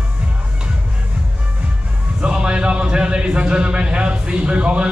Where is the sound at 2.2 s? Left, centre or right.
Centre.